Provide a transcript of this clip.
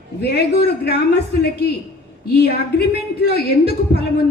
వేగూరు గ్రామస్తులకి ఈ అగ్రిమెంట్లో ఎందుకు ఫలం?